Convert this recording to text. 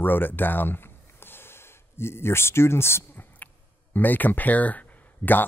Wrote it down. Your students may compare.